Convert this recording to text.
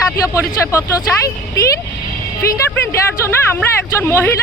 জাতীয় পরিচয়পত্র চাই। 3, ফিঙ্গারপ্রিন্ট দেওয়ার জন্য আমরা একজন মহিলা।